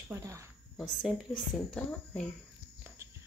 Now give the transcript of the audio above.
Ó, sempre assim, tá? Aí.